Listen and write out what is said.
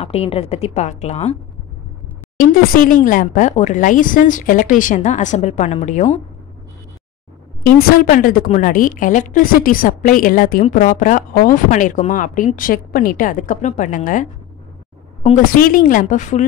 அப்படின்றத பற்றி பார்க்கலாம். இந்த சீலிங் லேம்பை ஒரு லைசன்ஸ்ட் எலக்ட்ரீஷியன் தான் அசம்பிள் பண்ண முடியும். இன்ஸ்டால் பண்ணுறதுக்கு முன்னாடி எலக்ட்ரிசிட்டி சப்ளை எல்லாத்தையும் ப்ராப்பராக ஆஃப் பண்ணியிருக்கோமா அப்படின்னு செக் பண்ணிவிட்டு அதுக்கப்புறம் பண்ணுங்கள். உங்கள் சீலிங் லேம்பை ஃபுல்